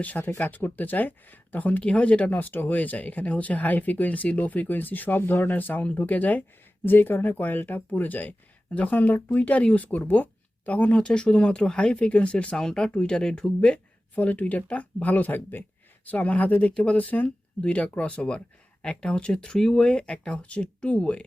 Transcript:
সাথে কাজ করতে চায়, তখন কি হয়, যেটা নষ্ট হয়ে যায়। এখানে হচ্ছে high frequency, low frequency সব ধরনের সাউন্ড ঢুকে যায়, যেই কারণে কয়েলটা পুড়ে যায়। যখন আমরা টুইটার ইউজ করব, তখন হচ্ছে শুধুমাত্র হাই ফ্রিকোয়েন্সির সাউন্ডটা টুইটারে ঢুকবে, ফলে টুইটারটা ভালো থাকবে। সো আমার হাতে দেখতে পাচ্ছেন দুইটা ক্রস ওভার, একটা হচ্ছে 3 ওয়ে, একটা হচ্ছে 2 ওয়ে।